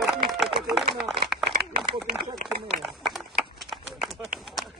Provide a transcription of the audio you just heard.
Катерина і Потенчак Чемера.